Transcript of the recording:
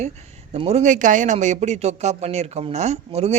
இந்த முருங்கைக்காயை நம்ம எப்படி தொக்கா பண்ணியிருக்கோம்னா, முருங்கை.